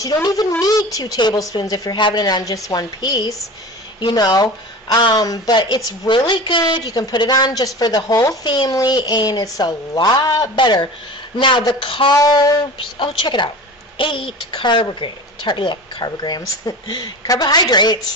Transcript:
You don't even need 2 tablespoons if you're having it on just one piece, you know. But it's really good. You can put it on just for the whole family, and it's a lot better. Now the carbs, oh, check it out. 8 carbohydrates. Carbohydrates.